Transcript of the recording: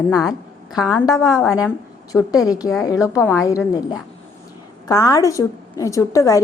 എന്നാൽ ഖാണ്ഡവ വനം ചുട്ടെരിക്കുക എളുപ്പമായിരുന്നില്ല. കാട് ചുട്ടുകരി.